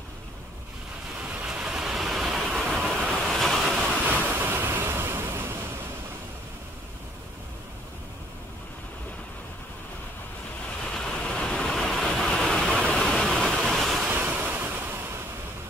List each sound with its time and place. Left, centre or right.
1.5 s vehicle: centre
3.1 s waves: centre
3.7 s vehicle: right
4.4 s waves: right
10.8 s vehicle: centre
13.7 s waves: centre
14.1 s waves: right